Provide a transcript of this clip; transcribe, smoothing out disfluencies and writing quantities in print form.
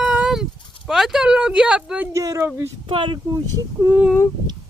Patologia będzie robić w parku, siku.